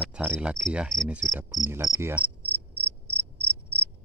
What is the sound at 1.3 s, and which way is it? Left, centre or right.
Cricket, centre.